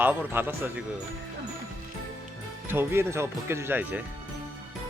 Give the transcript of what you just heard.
마음으로 받았어 지금. 저 위에는 저거 벗겨주자 이제.